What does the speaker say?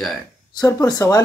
जाए। सर, पर सवाल।